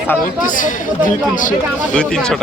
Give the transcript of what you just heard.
200-300। 200-300।